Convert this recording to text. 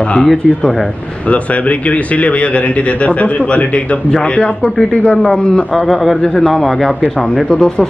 हाँ। ये चीज़ तो है, मतलब फैब्रिक की इसीलिए भैया गारंटी देते हैं, फैब्रिक क्वालिटी एकदम। जहाँ पे आपको ट्वीटी गर्ल अगर जैसे नाम आ गया आपके सामने, तो दोस्तों।